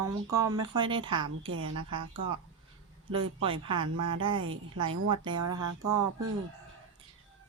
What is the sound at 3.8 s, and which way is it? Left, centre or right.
Speech, right.